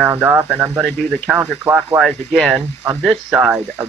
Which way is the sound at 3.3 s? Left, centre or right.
Right.